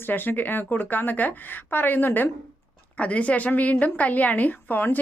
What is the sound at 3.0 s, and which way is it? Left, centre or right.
Speech, left.